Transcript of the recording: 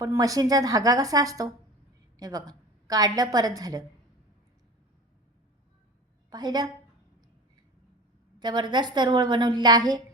पण मशीनचा धागा कसा असतो हे बघा, काढलं परत झालं. पाहिलं, जबरदस्त दरवळ बनवलेला आहे.